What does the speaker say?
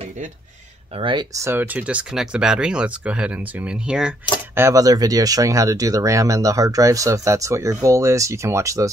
Alright, so to disconnect the battery, let's go ahead and zoom in here. I have other videos showing how to do the RAM and the hard drive, so if that's what your goal is, you can watch those.